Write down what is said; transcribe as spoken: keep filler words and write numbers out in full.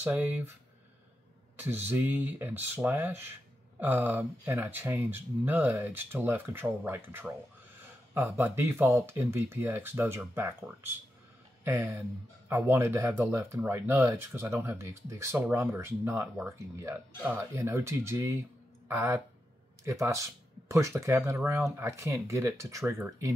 Save to Z and slash, um, and I changed nudge to left control, right control. Uh, by default in V P X, those are backwards. And I wanted to have the left and right nudge because I don't have the, the accelerometer's not working yet. Uh, in O T G, I if I push the cabinet around, I can't get it to trigger any.